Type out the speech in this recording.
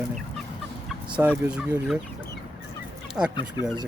Yani sağ gözü görüyor. Akmış birazcık.